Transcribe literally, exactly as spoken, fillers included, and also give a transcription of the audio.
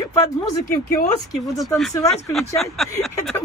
Под музыку в киоске буду танцевать, включать. Это.